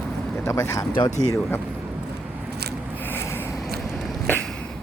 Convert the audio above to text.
เดี๋ยวต้องไปถามเจ้าที่ดูครับ